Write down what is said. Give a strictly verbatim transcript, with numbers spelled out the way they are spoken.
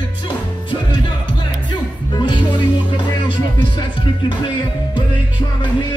Two to the young black youth. When shorty walk around smoking sets, drinking beer, but ain't trying to hear.